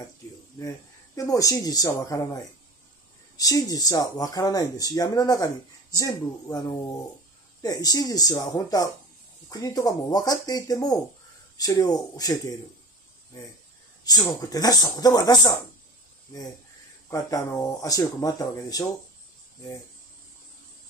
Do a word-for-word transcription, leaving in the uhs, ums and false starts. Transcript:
っていうね。でも真実はわからない。真実はわからないんです。闇の中に全部、あの、ね、真実は本当は国とかも分かっていても、それを教えている。ね、中国って出した言葉出したね、こうやってあの、圧力もあったわけでしょ。ね。